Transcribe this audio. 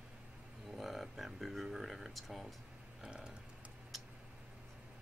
Little bamboo or whatever it's called.